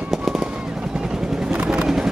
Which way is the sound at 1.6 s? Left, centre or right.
Right.